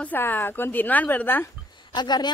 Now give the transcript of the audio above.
Vamos a continuar, ¿verdad? Agarré.